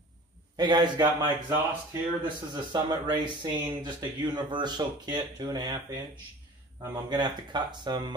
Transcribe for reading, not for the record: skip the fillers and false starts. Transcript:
Hey guys, got my exhaust here. This is a SummitRacing, just a universal kit, 2.5 inch. I'm gonna have to cut some